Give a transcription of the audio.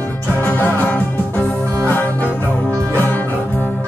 Pretender. I know you run.